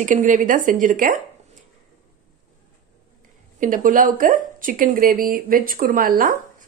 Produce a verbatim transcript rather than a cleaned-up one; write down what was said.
Chicken gravy தான் செஞ்சுருக்கேன். இந்த புலாவுக்கு chicken gravy, veg kurma எல்லாம்.